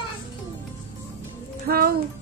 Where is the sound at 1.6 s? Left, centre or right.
Right.